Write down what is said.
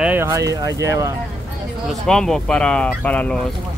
Ellos ahí llevan los combos para los.